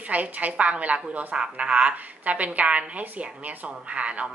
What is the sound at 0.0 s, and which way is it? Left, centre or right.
A woman's voice, right.